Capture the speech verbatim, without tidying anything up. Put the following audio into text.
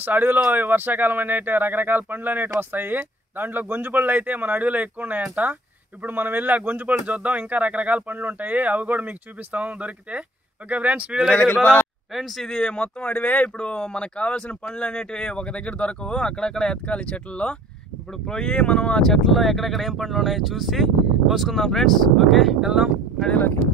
అడవిలో వర్షాకాలం అనేటి రకరకాల పండ్లు అనేటివి వస్తాయి. దాంట్లో గొంజు పళ్ళు అయితే మన అడవిలో ఎక్కువ ఉన్నాయంట. ఇప్పుడు మనం వెళ్ళి ఆ గొంజు పళ్ళు చూద్దాం. ఇంకా రకరకాల పండ్లు ఉంటాయి, అవి కూడా మీకు చూపిస్తాం దొరికితే. ఓకే ఫ్రెండ్స్, వీడియోలోకి వెళ్ళిపోదాం. ఫ్రెండ్స్, ఇది మొత్తం అడవే. ఇప్పుడు మనకు కావాల్సిన పండ్లు అనేటివి ఒక దగ్గర దొరకవు, అక్కడక్కడ ఎతకాలి చెట్లలో. ఇప్పుడు పోయి మనం ఆ చెట్లలో ఎక్కడెక్కడ ఏం పండ్లు ఉన్నాయో చూసి కోసుకుందాం ఫ్రెండ్స్. ఓకే, వెళ్దాం అడవిలోకి.